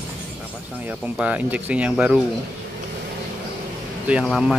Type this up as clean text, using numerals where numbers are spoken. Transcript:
Kita pasang ya pompa injeksi yang baru. Itu yang lama.